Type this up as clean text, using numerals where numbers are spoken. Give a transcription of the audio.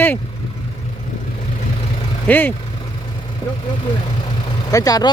ฮิ ยกมือ ไปจอดรถ